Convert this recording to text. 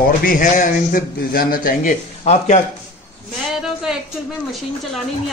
और भी हैं, इनसे जानना चाहेंगे। आप क्या? मेरे को एक्चुअल में मशीन चलानी नहीं।